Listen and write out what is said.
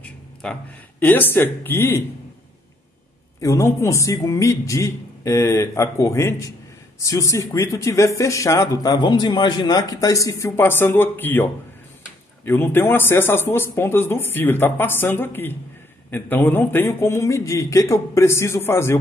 Tá? Esse aqui, eu não consigo medir a corrente se o circuito tiver fechado, tá? Vamos imaginar que tá esse fio passando aqui, ó. Eu não tenho acesso às duas pontas do fio, ele tá passando aqui. Então eu não tenho como medir. O que que eu preciso fazer? Eu